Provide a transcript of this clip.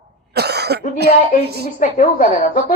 দুনিয়ায় এই জিনিসটা কেউ জানে না, যত।